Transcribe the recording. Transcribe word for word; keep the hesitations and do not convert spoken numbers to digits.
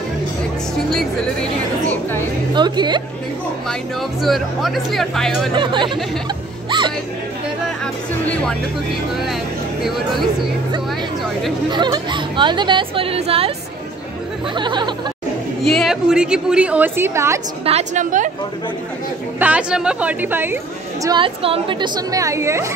Extremely exhilarating at the same time. Okay. My nerves were honestly on fire a little bit. But there are absolutely wonderful people and they were really sweet, so I enjoyed it. All the best for your results. ये है पूरी की पूरी O C batch, batch number batch number forty five जो आज competition में आई है।